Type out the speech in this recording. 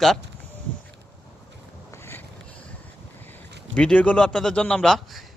ভিডিওগুলো আপনাদের জন্য আমরা।